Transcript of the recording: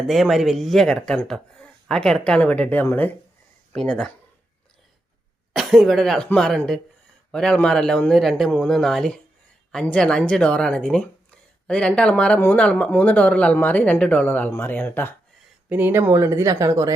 അതേമാതിരി വലിയ കിടക്കാണ് കേട്ടോ. ആ കിടക്കാണ് ഇവിടെ ഇട്ട് നമ്മൾ. പിന്നെ ഇവിടെ ഒരു അൾമാറുണ്ട്. ഒരൾമാറല്ല, 1 2 3 4 5 ആണ്. 5 ഡോറാണ് ഇതിന്. അത് 2 അൾമാറ, 3 ഡോറുള്ള അൾമാറി, 2 ഡോറുള്ള അൾമാറിയാണ് കേട്ടോ. പിന്നെ ഇതിന്റെ മുകളിലുണ്ട്. ഇതിലൊക്കെയാണ് കുറേ.